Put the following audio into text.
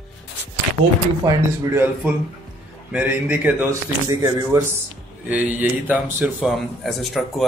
Hope you find this video helpful. मेरे हिंदी के दोस्त, हिंदी के व्यूअर्स, यही था, हम सिर्फ हम ऐसे स्ट्रक हुआ।